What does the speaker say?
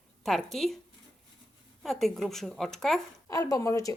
tarki na tych grubszych oczkach, albo możecie